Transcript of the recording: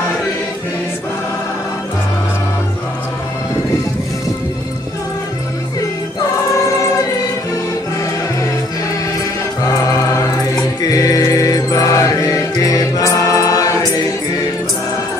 Bariki, bariki, bariki.